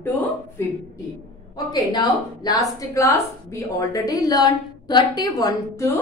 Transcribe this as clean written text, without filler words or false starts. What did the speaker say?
To 50. Okay, now last class we already learned 31 to